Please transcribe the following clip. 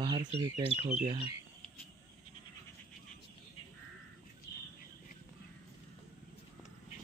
बाहर से भी पेंट हो गया है।